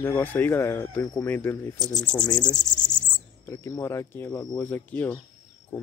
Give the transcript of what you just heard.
Negócio aí, galera, tô encomendando aí, fazendo encomenda. Pra quem morar aqui em Alagoas aqui, ó.